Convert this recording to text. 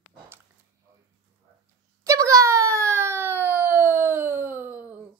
There we go!